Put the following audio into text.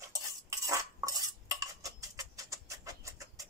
(no speech)